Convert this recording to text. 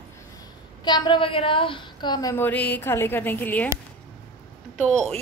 Camera वगैरह का memory खाली करने के लिए। तो।